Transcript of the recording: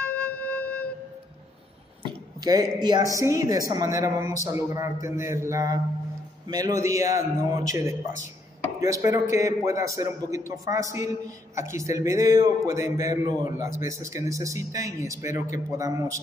Ok, y así de esa manera vamos a lograr tener la melodía Noche de Paz. Yo espero que pueda ser un poquito fácil. Aquí está el video, pueden verlo las veces que necesiten y espero que podamos.